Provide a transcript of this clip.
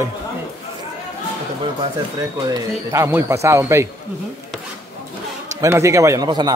Este pollo para hacer fresco de Está muy pasado, don Pey. Bueno, así que vaya, no pasa nada.